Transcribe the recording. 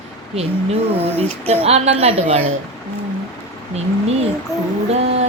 എന്നോടിഷ്ടം. ആ, നന്നായിട്ട് പാട്. നിന്നെ കൂടാ.